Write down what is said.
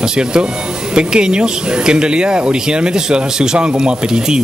¿No es cierto? Pequeños, que en realidad originalmente se usaban como aperitivo.